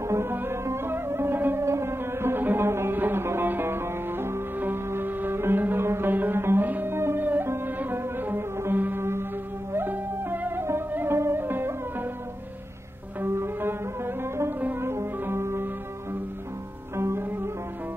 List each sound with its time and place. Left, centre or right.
0.1 s music: right
1.6 s music: right
11.1 s music: right
13.2 s music: right
16.9 s music: right